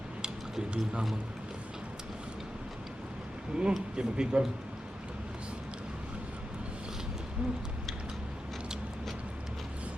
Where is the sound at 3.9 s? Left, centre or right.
Right.